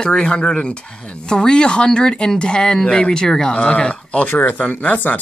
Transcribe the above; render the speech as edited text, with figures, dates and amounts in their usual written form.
310. 310 baby Tiragons. Okay. Ultra Rare Thunder. That's not